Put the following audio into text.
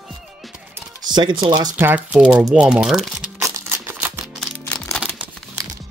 Second to last pack for Walmart.